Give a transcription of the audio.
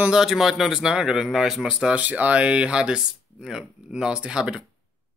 On that, you might notice now I got a nice mustache. I had this, nasty habit of